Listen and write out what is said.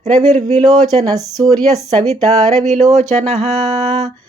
రవిర్విలోచనః సూర్యః Savitha రవిలోచనః.